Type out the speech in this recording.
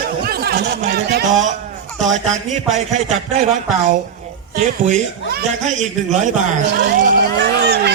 เอาเริ่มใหม่นะครับ ต่อจากนี้ไปใครจับได้ว่างเปล่า เจ๊ปุ๋ยยังให้อีก100 บาท